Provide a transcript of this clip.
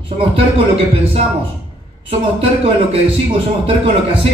Somos tercos en lo que pensamos, somos tercos en lo que decimos, somos tercos en lo que hacemos.